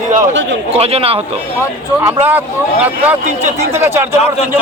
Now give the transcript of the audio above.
কজন আহত? আমরা তিন থেকে চারজন, আমরা তিনজন।